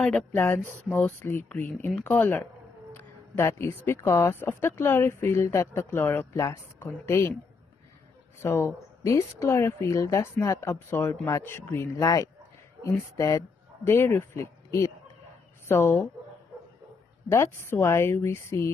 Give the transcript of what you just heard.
Are the plants mostly green in color? That is because of the chlorophyll that the chloroplasts contain. So, this chlorophyll does not absorb much green light. Instead, they reflect it. So, that's why we see